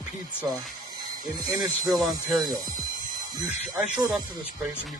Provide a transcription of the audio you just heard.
Pizza in Innisfil, Ontario. I showed up to this place and you